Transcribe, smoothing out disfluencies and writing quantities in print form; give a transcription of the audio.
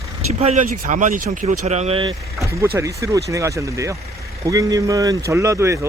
18년식 42,000km 차량을 중고차 리스로 진행하셨는데요. 고객님은 전라도에서